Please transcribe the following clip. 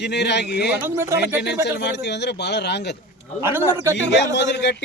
Engineer ಆಗಿ 11 metre maintenance ಅಲ್ಲಿ ಮಾಡ್ತೀವಿ ಅಂದ್ರೆ ಬಹಳ ರಾಂಗ್ ಅದು. 11 ಮೀಟರ್. ಈಗ ಮೊದಲು ಗಟ್ಟಿ.